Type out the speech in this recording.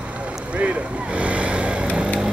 Freedom.